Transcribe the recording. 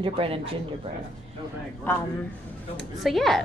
Gingerbread and gingerbread. So yeah.